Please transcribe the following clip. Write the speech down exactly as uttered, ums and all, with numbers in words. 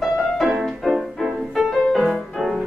(no speech)